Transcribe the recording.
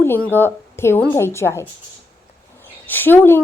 ठेवून घ्यायची आहे. शिवलिंग.